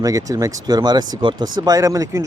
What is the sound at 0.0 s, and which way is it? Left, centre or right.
Speech, right.